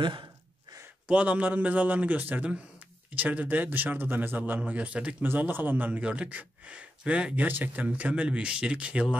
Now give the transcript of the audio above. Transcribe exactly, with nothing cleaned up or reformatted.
Bu adamların mezarlarını gösterdim. İçeride de dışarıda da mezarlarını gösterdik. Mezarlık alanlarını gördük. Ve gerçekten mükemmel bir işçilik. Yıllar